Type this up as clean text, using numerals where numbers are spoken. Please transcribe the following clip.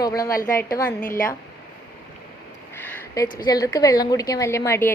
Problem വലുതായിട്ട് വന്നില്ല. ചിലർക്ക് വെള്ളം കുടിക്കാൻ വലിയ മടിയായിരിക്കും.